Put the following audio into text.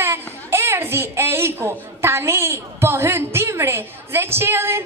Erdhi e iku, tani po hyn dimri dhe qiellin.